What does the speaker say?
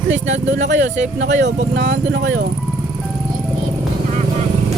At least nandun na kayo, safe na kayo pag nandun na kayo.